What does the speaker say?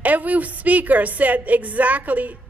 Every speaker said exactly.